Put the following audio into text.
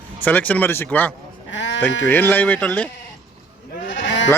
Selection ಮಾಡಿ ಸಿಕ್ವಾ. Thank you. ಏನು live ವೇಟಲ್ಲಿ?